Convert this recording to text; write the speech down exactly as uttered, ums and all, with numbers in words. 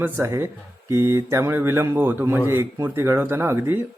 आहे की त्यामुळे विलंब होतो, म्हणजे एक मूर्ती घडवताना अगदी.